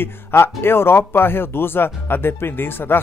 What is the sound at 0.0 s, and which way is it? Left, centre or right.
Speech, left.